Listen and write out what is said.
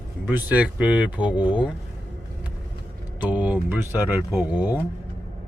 물색을 보고 또 물살을 보고.